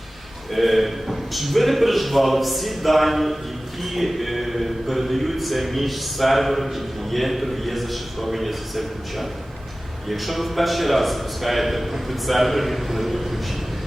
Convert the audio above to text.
Щоб ви не переживали, всі дані, які передаються між сервером і клієнтом, є зашифровані за цим ключем. Якщо ви в перший раз запускаєте Puppet сервер, він генерує ключі.